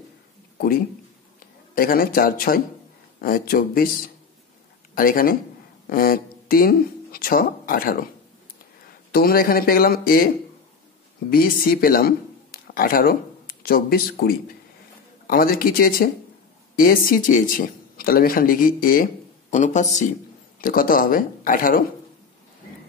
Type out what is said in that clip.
20, এখানে 4 6 24, আর এখানে 3 6 18। তো বন্ধুরা এখানে পেয়ে গেলাম এ B C পেলাম 18 24 20। আমাদের কি চেয়েছে? এ সি চেয়েছে। তাহলে আমি এখানে লিখি এ অনুপাত সি, তো কত হবে? 18।